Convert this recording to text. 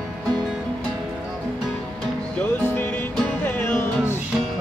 Gözlerinde yaş.